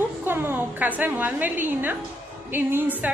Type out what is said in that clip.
Como Casa de Modas Melina, en Instagram.